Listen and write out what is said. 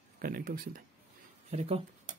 ꯀꯅꯦꯛ ꯇꯧꯁꯤꯜꯂꯦ꯫ ꯌꯥꯔꯦꯀꯣ?